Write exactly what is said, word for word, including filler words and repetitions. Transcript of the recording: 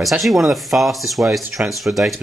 It's actually one of the fastest ways to transfer data.